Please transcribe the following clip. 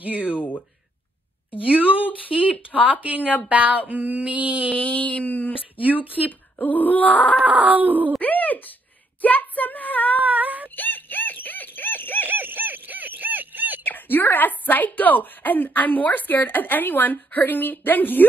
You keep talking about me. You keep, lol. Bitch, get some help. You're a psycho, and I'm more scared of anyone hurting me than you.